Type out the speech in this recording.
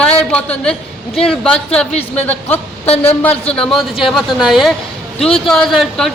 అయిపోతుంది. Indian box office మీద కొత్త నెంబర్స్ నమోదు చేయబోతున్నాయి. 2020.